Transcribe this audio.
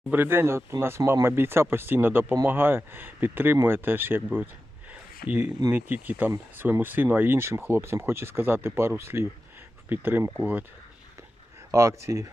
Добрий день, от у нас мама бійця постійно допомагає, підтримує теж, якби от, і не тільки там своєму сину, а й іншим хлопцям. Хоче сказати пару слів в підтримку от акції.